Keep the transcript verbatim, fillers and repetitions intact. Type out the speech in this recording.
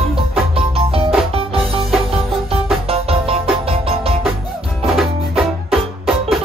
(no speech)